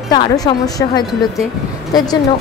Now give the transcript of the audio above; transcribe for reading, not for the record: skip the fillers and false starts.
তো আরও সমস্যা হয় ধুলোতে, তার জন্য।